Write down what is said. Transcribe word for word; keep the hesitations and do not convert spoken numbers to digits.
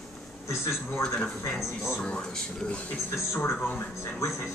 This is more than a fancy sword. I don't know what that shit is. It's the Sword of Omens, and with it,